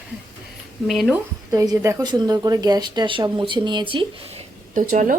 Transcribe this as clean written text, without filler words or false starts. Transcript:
Menu. তো এই যে দেখো সুন্দর করে গ্যাসটা সব মুছে নিয়েছি। তো চলো।